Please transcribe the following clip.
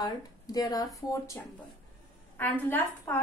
There are four chambers, and the left part.